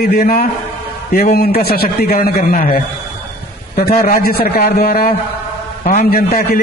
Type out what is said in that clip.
देना एवं उनका सशक्तिकरण करना है तथा राज्य सरकार द्वारा आम जनता के लिए।